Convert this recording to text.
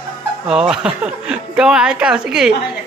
Oh. Ikaw nga, ikaw, sige.